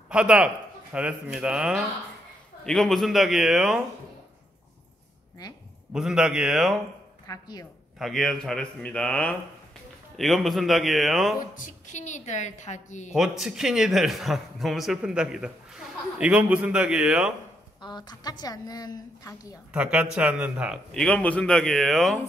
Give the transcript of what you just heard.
파닭. 잘했습니다. 이건 무슨 닭이에요? 네? 무슨 닭이에요? 닭이요. 닭이에요. 잘했습니다. 이건 무슨 닭이에요? 곧 치킨이 될 닭이. 곧 치킨이 될 닭. 너무 슬픈 닭이다. 이건 무슨 닭이에요? 닭 같지 않는 닭이요. 닭 같지 않는 닭. 이건 무슨 닭이에요?